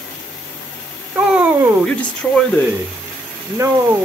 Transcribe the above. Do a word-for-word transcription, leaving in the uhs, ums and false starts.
Oh, you destroyed it! No!